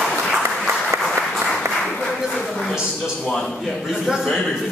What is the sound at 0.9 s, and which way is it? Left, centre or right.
Applause, right.